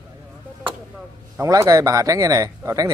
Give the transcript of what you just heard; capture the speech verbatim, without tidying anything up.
Không lấy cây bạc hà trắng như này, còn trắng.